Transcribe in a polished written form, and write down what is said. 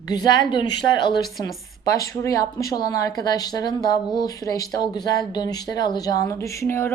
Güzel dönüşler alırsınız. Başvuru yapmış olan arkadaşların da bu süreçte o güzel dönüşleri alacağını düşünüyorum.